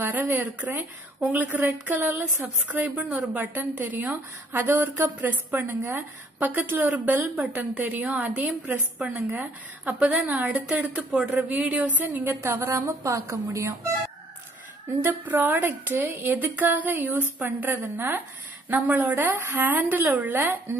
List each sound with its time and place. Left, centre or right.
0.0 s a woman's voice: right
12.3 s a woman's voice: right
14.9 s a woman's voice: right